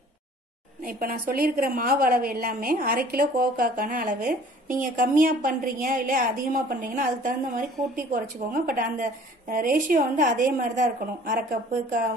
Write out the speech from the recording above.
இப்போ நான் சொல்லியிருக்கிற மாவு அளவு எல்லாமே 1/2 கிலோ கோவக்காய்க்கான அளவு. நீங்கள் கம்மியாக பண்ணுறீங்க இல்லை அதிகமாக பண்ணுறீங்கன்னா அதுக்கு தகுந்த மாதிரி கூட்டி குறைச்சிக்கோங்க. பட் அந்த ரேஷியோ வந்து அதே மாதிரி தான் இருக்கணும். அரை கப்பு.